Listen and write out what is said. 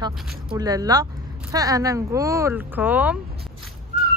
ولا لا. فأنا نقول لكم.